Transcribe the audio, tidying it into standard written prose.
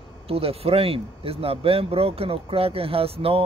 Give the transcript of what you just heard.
to the frame. It's not bent, broken, or cracked, and has no